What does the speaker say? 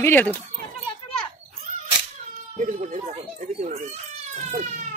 Video எடுத்துக்கிட்டு.